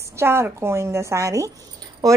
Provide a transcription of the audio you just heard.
பெஸ்ட்டாக இருக்கும் இந்த சாரீ.